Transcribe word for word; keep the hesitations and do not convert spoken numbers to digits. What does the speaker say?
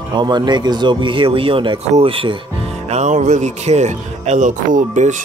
All my niggas over here, we on that cool shit. I don't really care. L L cool, bitch.